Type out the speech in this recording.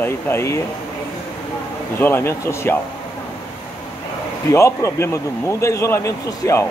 Aí tá aí, isolamento social. O pior problema do mundo é isolamento social.